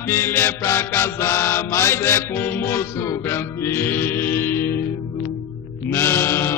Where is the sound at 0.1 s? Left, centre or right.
Left.